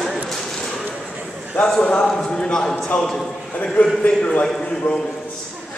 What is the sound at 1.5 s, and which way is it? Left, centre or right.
Speech, left.